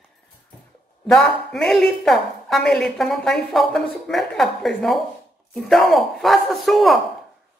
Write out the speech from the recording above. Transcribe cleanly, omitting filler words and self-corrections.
Da Melitta. A Melitta não tá em falta no supermercado, pois não? Então, ó, faça a sua.